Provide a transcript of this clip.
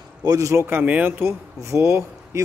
O deslocamento, vou e